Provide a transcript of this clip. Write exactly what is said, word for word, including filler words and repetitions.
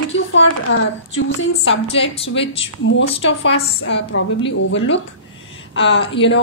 Thank you for uh, choosing subjects which most of us uh, probably overlook. Uh, you know.